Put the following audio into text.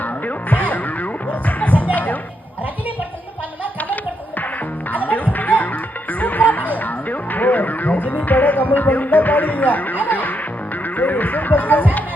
Sir, ஒரு சின்ன சந்தேகம். ரஜினி படத்துல இருந்து பாடணுமா, கமல் படத்துல இருந்து பாடணுமா? அதை மட்டும் சொல்லுங்க, சூப்பரா பாடுவேன். ஓ, ரஜினி படம் கமல் படம் தான் பாடுவீங்க. ஆமா. சரி, சூப்பர். சார்.